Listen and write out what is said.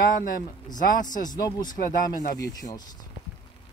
Ránem zase znovu shledáme na věčnost.